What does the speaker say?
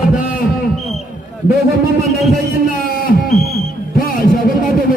Dogon mamman dan sai ina ta shagon.